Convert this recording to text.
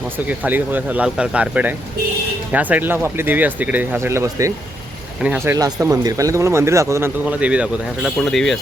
मस्त की खाली बघा, लाल कार्पेट आहे. ह्या साईडला आपली देवी असते, इकडे ह्या साईडला बसते आणि ह्या साईडला असतं मंदिर. पहिले तुम्हाला मंदिर दाखवतो, नंतर तुम्हाला देवी दाखवतो. ह्या साईडला पूर्ण देवी असते.